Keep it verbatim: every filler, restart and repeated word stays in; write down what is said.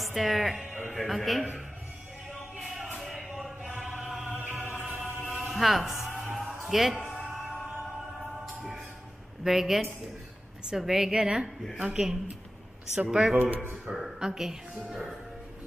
Mister Okay. Okay. House. Good? Yes. Very good? Yes. So very good, huh? Yes. Okay. Superb. Superb. Okay. Superb.